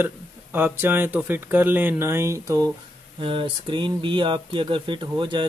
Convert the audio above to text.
आप चाहें तो फिट कर लें, नहीं तो स्क्रीन भी आपकी अगर फिट हो जाए।